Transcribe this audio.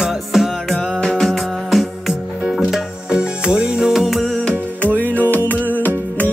Ka·sara. Oi nomil, oi nomil,